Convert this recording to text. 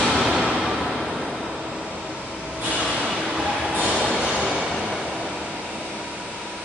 (no speech)